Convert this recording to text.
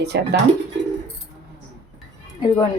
చేద్దాం. ఇదిగోండి.